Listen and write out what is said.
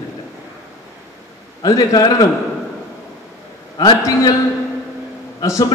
അതിന് കാരണം ആറ്റിങ്ങൽ അസംബ്ലി.